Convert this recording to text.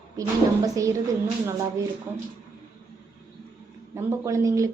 பின்னி நம்ம செய்கிறது இன்னும் நல்லாவே இருக்கும். நம்ம குழந்தைங்களுக்கு.